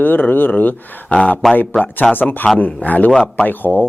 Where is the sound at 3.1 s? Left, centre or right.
Centre.